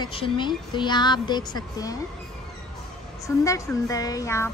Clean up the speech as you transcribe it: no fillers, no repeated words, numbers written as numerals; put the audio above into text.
Section में। तो यहाँ आप देख सकते हैं सुंदर सुंदर यहाँ।